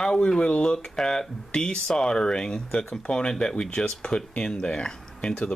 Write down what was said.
Now we will look at desoldering the component that we just put in there into the